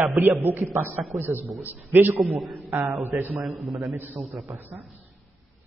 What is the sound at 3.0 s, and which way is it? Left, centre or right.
Speech, right.